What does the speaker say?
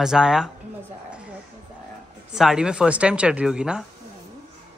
मज़ा आया? मज़ा आया, बहुत मज़ा आया। साड़ी में फर्स्ट टाइम चढ़ रही होगी ना?